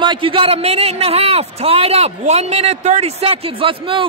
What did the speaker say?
Mike, you got a minute and a half. Tied up. 1 minute, 30 seconds. Let's move.